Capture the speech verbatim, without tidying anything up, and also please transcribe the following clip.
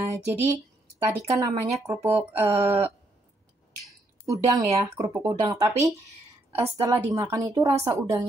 Jadi tadi kan namanya kerupuk eh, udang ya, kerupuk udang. Tapi eh, setelah dimakan itu rasa udangnya.